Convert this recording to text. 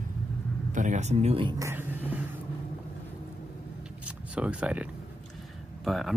But I got some new ink. So excited. But I'm